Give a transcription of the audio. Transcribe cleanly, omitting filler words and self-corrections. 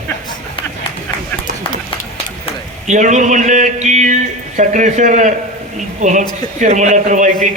येळ्ळूर म्हणलं की साखरे सर चेअरमनला तर माहिती आहे.